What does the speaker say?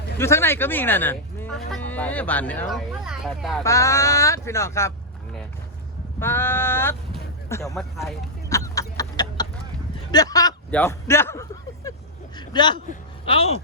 อยู่ทางในก็มีอีกนั่นน่ะแม่บ้านเนี่ยเอา ปาดพี่น้องครับ เนี่ย ปาด เดี๋ยวมาไทย เดี๋ยว เดี๋ยว เดี๋ยว เดี๋ยว เอา